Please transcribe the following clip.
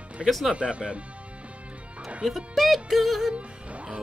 I guess not that bad. You have a bacon!